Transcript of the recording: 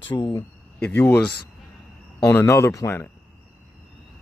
To if you was on another planet.